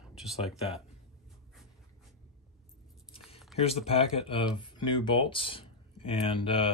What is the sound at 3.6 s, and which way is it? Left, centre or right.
Speech, centre.